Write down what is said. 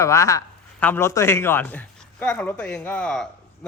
แบบว่าทำรถตัวเองก่อน ก็ทำรถตัวเองก็